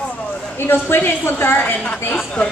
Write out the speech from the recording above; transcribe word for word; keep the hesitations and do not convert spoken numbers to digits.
Y nos puede encontrar en Facebook.